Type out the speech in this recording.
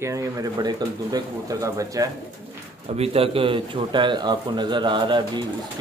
ये मेरे बड़े कलदुबे कबूतर का बच्चा है, अभी तक छोटा है, आपको नज़र आ रहा है। अभी इसकी।